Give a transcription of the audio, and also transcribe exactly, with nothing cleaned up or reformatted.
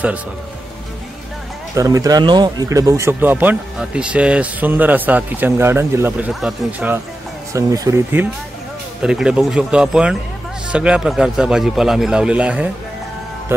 Sir स्वागत. तर मित्रांनो, इकडे बघू शकतो आपण अतिशय सुंदर असा किचन गार्डन, जिल्हा परिषद प्राथमिक शाळा संगमेश्वर येथील. तर इकडे बघू शकतो आपण सगळ्या प्रकारचा भाजीपाला आम्ही लावलेला आहे. तर.